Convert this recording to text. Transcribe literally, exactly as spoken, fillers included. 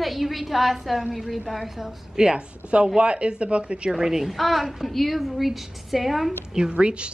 That you read to us and we read by ourselves. Yes. So what is the book that you're reading? Um, You've Reached Sam. You've Reached